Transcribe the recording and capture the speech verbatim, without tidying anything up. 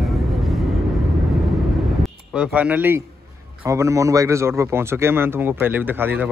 और फाइनली हम अपने मोनू बाइक रिजॉर्ट पर पहुंच चुके हैं। मैंने तुमको पहले भी दिखा दिया था।